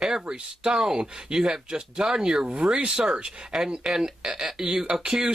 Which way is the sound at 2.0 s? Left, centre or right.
Centre.